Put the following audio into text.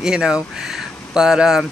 But